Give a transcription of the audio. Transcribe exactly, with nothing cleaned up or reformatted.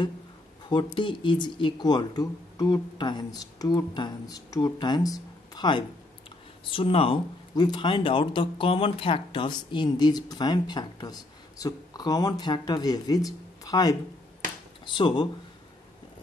forty is equal to two times two times two times five. So now we find out the common factors in these prime factors. So common factor here is five. So